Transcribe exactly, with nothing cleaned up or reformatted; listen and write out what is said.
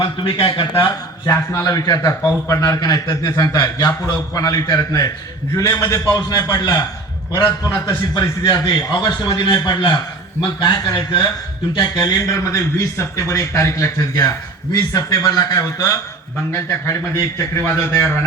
पण तुम्ही काय करता, शासनाला विचारता पाऊस पडणार का नाही, तज्ज्ञ सांगता, यापुढे कोणाला विचारत नाही. जुलैमध्ये पाऊस नाही पडला, परत पुन्हा तशी परिस्थिती राहते. ऑगस्टमध्ये नाही पडला, मग काय करायचं? तुमच्या कॅलेंडरमध्ये वीस सप्टेंबर एक तारीख लक्षात घ्या. वीस सप्टेंबरला काय होतं, बंगालच्या खाडीमध्ये एक चक्रीवादळ तयार होणार.